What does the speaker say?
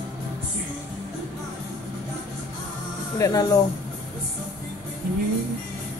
Udah nalo.